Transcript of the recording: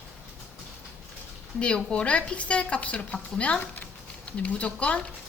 근데 요거를 픽셀 값으로 바꾸면 이제 무조건.